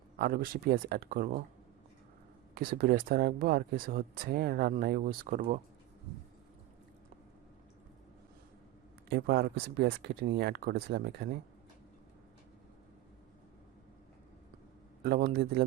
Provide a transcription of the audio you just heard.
আরও বেশি পেঁয়াজ অ্যাড করব। কিছু বেরেস্তা রাখবো আর কিছু হচ্ছে রান্নায় ইউজ করব। এরপর আরও কিছু পেঁয়াজ কেটে নিয়ে অ্যাড করেছিলাম এখানে। লবণ দিয়ে দিলাম।